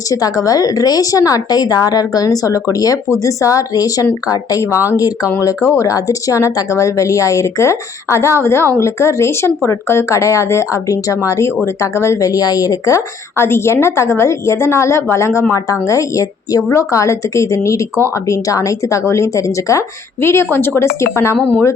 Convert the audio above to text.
தகவல், ரேஷன் அட்டைதாரர்கள்னு சொல்லக்கூடிய புதுசாக ரேஷன் அட்டை வாங்கியிருக்கவங்களுக்கு ஒரு அதிர்ச்சியான தகவல் வெளியாகிருக்கு. அதாவது அவங்களுக்கு ரேஷன் பொருட்கள் கிடையாது அப்படின்ற மாதிரி ஒரு தகவல் வெளியாகிருக்கு. அது என்ன தகவல், எதனால் வழங்க மாட்டாங்க, எவ்வளோ காலத்துக்கு இது நீடிக்கும் அப்படின்ற அனைத்து தகவலையும் தெரிஞ்சுக்க வீடியோ கொஞ்சம் கூட ஸ்கிப் பண்ணாமல் முழு.